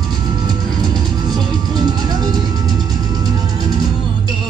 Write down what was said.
ちょいと長めに。